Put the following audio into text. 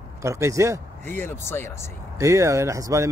قرقيزه؟ هي البصيرة سيد. هي أنا حسبالي.